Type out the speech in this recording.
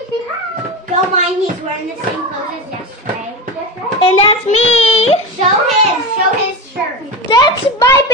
Don't mind, he's wearing the same clothes as yesterday. And that's me. Show his shirt. That's my